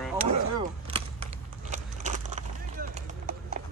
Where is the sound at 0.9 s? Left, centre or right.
Centre.